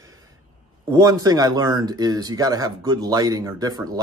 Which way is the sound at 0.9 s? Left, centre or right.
Centre.